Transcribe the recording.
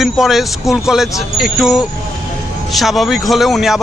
দিন পরে school college একটু স্বাভাবিক হলে উনি আবার।